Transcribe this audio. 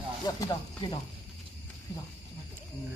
Ya, Get down, get down. Get down.